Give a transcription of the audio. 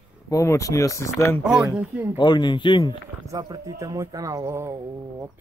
Pomoćni asistent je Ognjen King. Ognjen King. Zapratite moj kanal u opisu.